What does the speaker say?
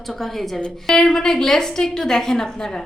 চকচকা হয়ে যাবে। এর মানে গ্লেজটা একটু দেখেন আপনারা।